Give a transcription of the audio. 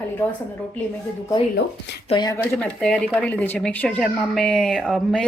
ખાલી રસ અને રોટલી મેં કીધું કરી લઉં. તો અહીંયા આગળ છે મેં તૈયારી કરી લીધી છે. મિક્સર જારમાં મેં.